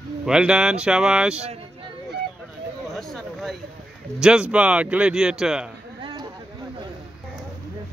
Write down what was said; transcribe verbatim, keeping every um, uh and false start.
Well done, शाबाश। जज्बा gladiator.